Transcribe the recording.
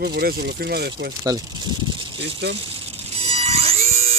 Por eso, lo filma después. Dale. ¿Listo?